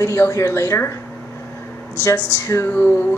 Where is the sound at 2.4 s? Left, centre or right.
Left.